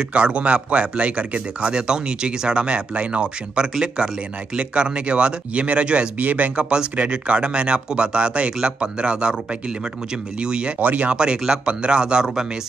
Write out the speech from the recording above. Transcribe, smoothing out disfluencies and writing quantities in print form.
Card को मैं आपको अप्लाई करके दिखा देता हूँ। नीचे की साइड हमें apply now option पर क्लिक कर लेना है। क्लिक करने के बाद ये मेरा जो SBI bank का pulse credit card है, मैंने आपको बताया था 1,15,000 रुपए की लिमिट मुझे मिली हुई है और यहाँ पर 1,15,000 रुपए में।